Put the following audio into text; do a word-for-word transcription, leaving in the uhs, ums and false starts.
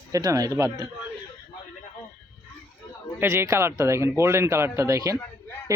এটা না, এটা বাদ দেন। এই যে এই কালারটা দেখেন, গোল্ডেন কালারটা দেখেন।